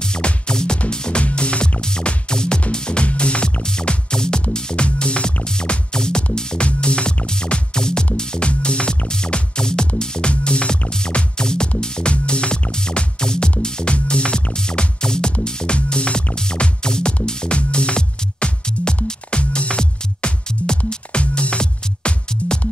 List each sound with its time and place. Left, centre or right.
0.0 s music: left